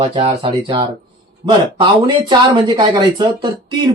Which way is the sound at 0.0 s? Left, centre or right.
Right.